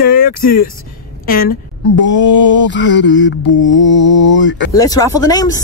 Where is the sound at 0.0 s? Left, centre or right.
Left.